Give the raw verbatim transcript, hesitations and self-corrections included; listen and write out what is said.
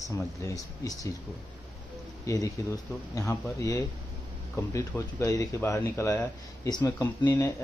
समझ लें इस, इस चीज़ को। ये देखिए दोस्तों, यहाँ पर ये कंप्लीट हो चुका है। ये देखिए बाहर निकल आया है। इसमें कंपनी ने।